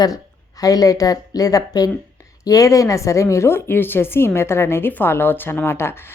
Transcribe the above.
Highlighter లేదా pen ఏదైనా సరే మీరు యూజ్ చేసి ఈ మెథడ్ అనేది ఫాలో అవ్వచ్చు అనమాట.